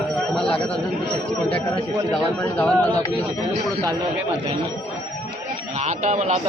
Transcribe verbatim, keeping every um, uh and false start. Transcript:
तुम्हाला लागत असेल तर शेटशी कॉन्टॅक्ट करा. शेटची दावण पण आहे, दावण पण दाखवून शेटची. पुढे चाललं काय म्हणताय ना. आणि आता मला आता.